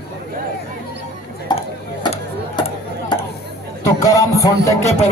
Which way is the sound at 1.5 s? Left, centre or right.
Centre.